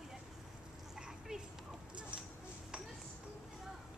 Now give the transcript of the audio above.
Just scoop it up.